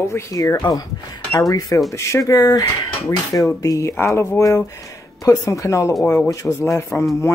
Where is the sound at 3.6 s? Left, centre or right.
Left.